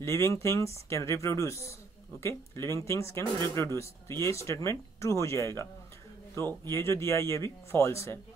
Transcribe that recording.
Living things can reproduce, okay, living things can reproduce, तो ये statement true हो जाएगा। तो ये जो दिया है ये भी फॉल्स है।